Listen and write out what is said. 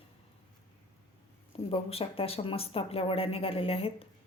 तुम्ही बघू शकता, अशा मस्त आपल्या वड्या निघालेल्या आहेत.